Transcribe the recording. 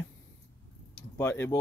But it will